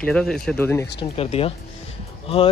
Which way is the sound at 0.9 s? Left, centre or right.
Centre.